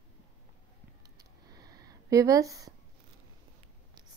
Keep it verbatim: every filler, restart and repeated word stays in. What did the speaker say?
Viewers.